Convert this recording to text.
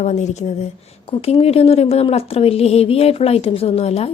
വന്നിരിക്കുന്നത്. Cooking video എന്ന് പറയുമ്പോൾ നമ്മൾ അത്ര വലിയ ഹെവി ആയിട്ടുള്ള ഐറ്റംസ് ഒന്നുമല്ല.